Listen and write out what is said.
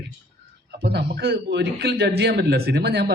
അപ്പൊ നമുക്ക് ഒരിക്കലും ജഡ്ജ് ചെയ്യാൻ പറ്റില്ല സിനിമ. ഞാൻ.